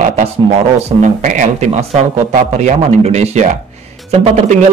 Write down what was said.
Atas Moro Seneng PL, tim asal kota Pariaman, Indonesia. Sempat tertinggal